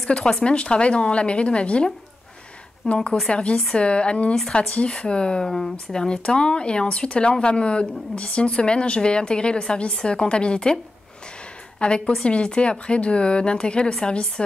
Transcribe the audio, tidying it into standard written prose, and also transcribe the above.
Presque 3 semaines, je travaille dans la mairie de ma ville, donc au service administratif ces derniers temps. Et ensuite, là, d'ici une semaine, je vais intégrer le service comptabilité, avec possibilité après d'intégrer le service